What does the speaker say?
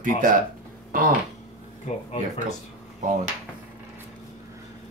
Beat that. Cool. I'll go first. Cool. Ballin'.